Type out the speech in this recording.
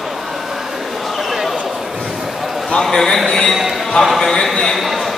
박명현님, 박명현님.